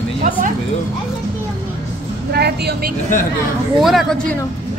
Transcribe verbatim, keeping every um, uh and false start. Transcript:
Niña, Gracias, tío Mickey. Jura, cochino.